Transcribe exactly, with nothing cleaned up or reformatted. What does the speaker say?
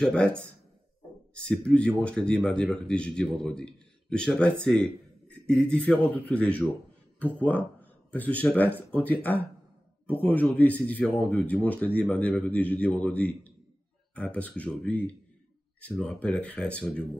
Shabbat, c'est plus dimanche, lundi, mardi, mercredi, jeudi, vendredi. Le Shabbat, c'est, il est différent de tous les jours. Pourquoi? Parce que le Shabbat, on dit, ah, pourquoi aujourd'hui c'est différent de dimanche, lundi, mardi, mercredi, jeudi, vendredi? Ah, parce qu'aujourd'hui, ça nous rappelle la création du monde.